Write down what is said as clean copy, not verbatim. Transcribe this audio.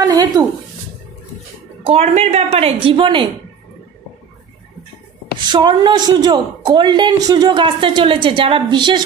হেতু কর্মের ব্যাপারে জীবনে স্বর্ণ সুযোগ, গোল্ডেন সুযোগ আসতে চলেছে। যারা বিশেষ।